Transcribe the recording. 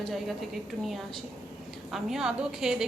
জায়গা থেকে একটু নিয়ে আসি। আমিও আদৌ খেয়ে।